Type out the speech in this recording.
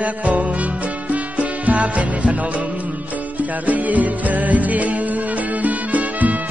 อคม ถ้าเป็นขนม จะรีบเชยชิน